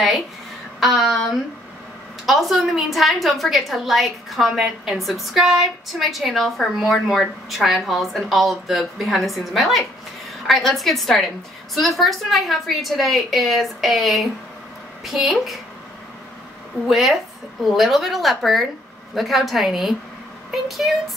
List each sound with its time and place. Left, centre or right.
0.7 s a woman's voice: centre
16.8 s a woman's voice: centre